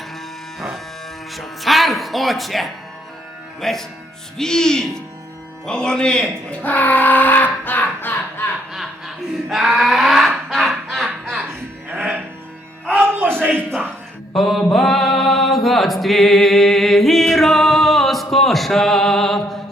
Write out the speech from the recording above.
Що цар хоче весь світ полонити. А може, й так. О багатстві і розкошах.